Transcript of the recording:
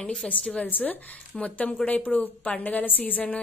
అండి ఫెస్టివల్స్ మొత్తం కూడా ఇప్పుడు పండుగల సీజన్.